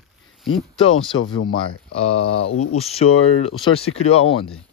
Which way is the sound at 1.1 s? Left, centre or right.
Left.